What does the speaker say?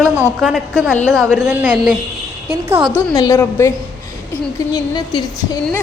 നോക്കാനൊക്കെ നല്ലത് അവർ തന്നെയല്ലേ. എനിക്ക് അതൊന്നല്ല റബ്ബേ, എനിക്ക് നിന്നെ തിരിച്ച് എന്നെ.